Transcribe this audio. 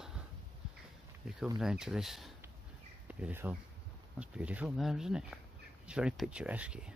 You come down to this beautiful, that's beautiful there, isn't it? It's very picturesque here.